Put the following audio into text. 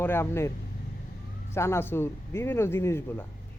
পরে আপনার চানাচুর, বিভিন্ন জিনিসগুলা।